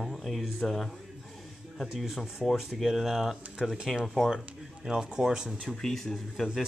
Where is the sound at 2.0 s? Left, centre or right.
Centre.